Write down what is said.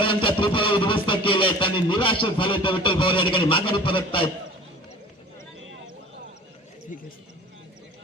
यांच्या त्रिफळा उद्ध्वस्त केले आहेत आणि निराश झाले तर विठ्ठल पवार या ठिकाणी माघारी परत आहेत.